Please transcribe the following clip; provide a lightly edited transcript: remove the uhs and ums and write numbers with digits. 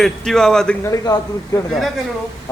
എട്ടി ബാബ, അത് നിങ്ങളെ കാത്ത് നിൽക്കുകയാണ്.